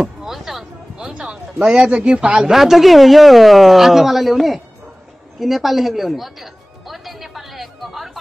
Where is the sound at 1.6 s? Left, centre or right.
Centre.